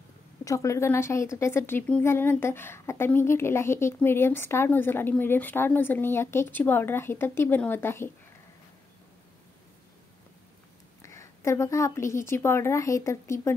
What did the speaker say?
Chocolate ganache आहे तर त्याचं ड्रिपिंग झाल्यानंतर आता मी घेतलेलं आहे एक medium star nozzle आणि मीडियम स्टार नोझलने या केकची बॉर्डर आहे तर ती बनवत आहे. तर बघा, आपली ही जी बॉर्डर आहे तर ती.